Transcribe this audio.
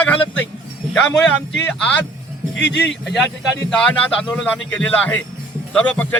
घालत नाही. त्यामुळे आमची आज ही जी या ठिकाणी दानात आंदोलन आम्ही केलेलं आहे, सर्व पक्ष.